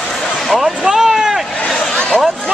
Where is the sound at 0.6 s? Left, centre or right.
Centre.